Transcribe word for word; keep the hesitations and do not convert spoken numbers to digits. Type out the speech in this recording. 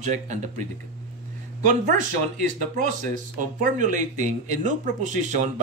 And the predicate. Conversion is the process of formulating a new proposition.